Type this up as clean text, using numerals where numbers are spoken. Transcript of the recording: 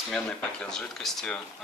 Сменный пакет с жидкостью.